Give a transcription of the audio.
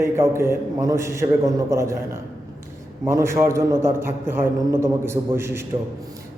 কাউকে মানুষ হিসেবে গণ্য করা যায় না। মানুষ হওয়ার জন্য তার থাকতে হয় ন্যূনতম কিছু বৈশিষ্ট্য।